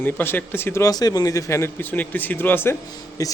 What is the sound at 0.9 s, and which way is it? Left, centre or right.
Speech, left.